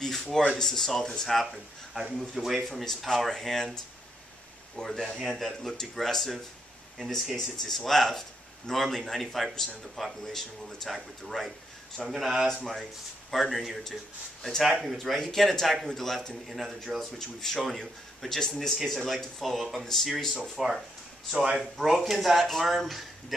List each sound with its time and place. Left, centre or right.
0.0 s a sound: centre
0.6 s a man's voice: centre
4.7 s a man's voice: centre
7.3 s a man's voice: centre